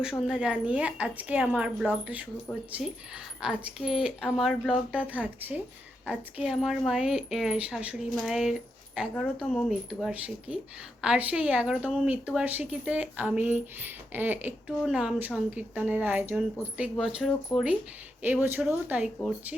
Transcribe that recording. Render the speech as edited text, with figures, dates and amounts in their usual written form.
সন্ধ্যা জানিয়ে আজকে আমার ব্লগটা শুরু করছি। আজকে আমার ব্লগটা থাকছে, আজকে আমার মায়ের শাশুড়ি মায়ের 11তম মৃত্যুবার্ষিকী। আর সেই 11তম মৃত্যুবার্ষিকীতে আমি একটু নাম সংকীর্তনের আয়োজন প্রত্যেক বছরও করি, এবছরও তাই করছি।